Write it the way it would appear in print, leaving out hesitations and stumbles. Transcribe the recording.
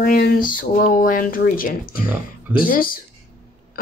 Lowland region. Да. This